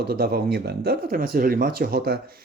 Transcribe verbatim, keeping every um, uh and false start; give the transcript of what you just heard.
Dodawał nie będę, natomiast jeżeli macie ochotę,